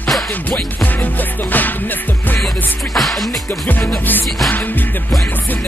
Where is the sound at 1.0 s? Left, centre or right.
Left.